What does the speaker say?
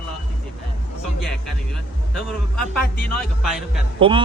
เลาะจริงๆ ไหม ต้องแยกกันอย่างนี้ไหม ถ้ามันว่าไปตี๋น้อยก็ไปนำกัน ผม